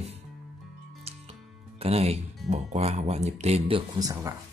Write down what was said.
Cái này bỏ qua, hoặc bạn nhập tên được, không sao cả.